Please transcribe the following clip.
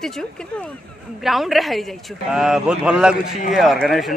ଜିତିଛୁ, କିନ୍ତୁ ଗ୍ରାଉଣ୍ଡରେ ହାରି ଯାଇଛୁ। ବହୁତ ଭଲ ଲାଗୁଛି ଅର୍ଗାନାଇଜେସନ୍।